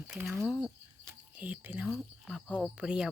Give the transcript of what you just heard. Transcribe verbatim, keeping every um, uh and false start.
พี่น้อง เฮ็ดพี่น้องมาพอเปรียว